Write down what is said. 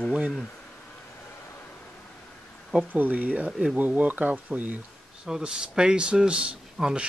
Wind. Hopefully it will work out for you. So the spacers on the